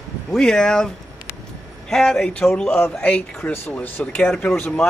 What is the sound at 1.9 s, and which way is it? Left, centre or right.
Speech, centre.